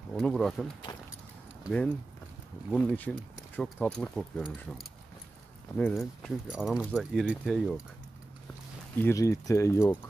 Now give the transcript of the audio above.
Onu bırakın. Ben bunun için çok tatlı kokuyorum şu an. Neden? Çünkü aramızda irite yok. İrite yok.